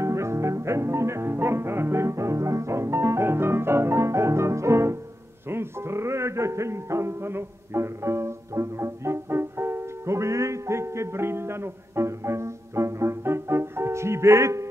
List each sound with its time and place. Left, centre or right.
0.0 s music: right